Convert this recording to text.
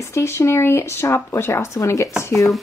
Stationery shop, which I also want to get to.